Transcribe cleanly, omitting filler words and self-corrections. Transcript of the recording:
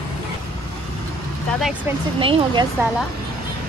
ज़्यादा एक्सपेंसिव नहीं हो गया साला।